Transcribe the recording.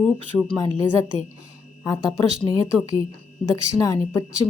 खूप शुभ मानले जाते. आता प्रश्न येतो की दक्षिणा आणि पश्चिम.